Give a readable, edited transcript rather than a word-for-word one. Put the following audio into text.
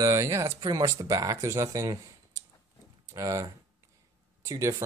Yeah, that's pretty much the back. There's nothing too different.